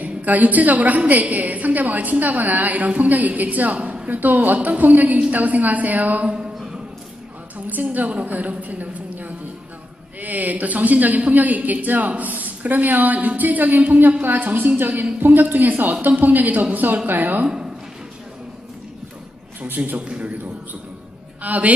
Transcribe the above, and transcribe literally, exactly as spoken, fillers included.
그러니까 육체적으로 한 대 이렇게 상대방을 친다거나 이런 폭력이 있겠죠. 그리고 또 어떤 폭력이 있다고 생각하세요? 어, 정신적으로 괴롭히는 폭력이 있다고. 네, 또 정신적인 폭력이 있겠죠. 그러면 육체적인 폭력과 정신적인 폭력 중에서 어떤 폭력이 더 무서울까요? 정신적 폭력이 더 무섭다. 아, 왜?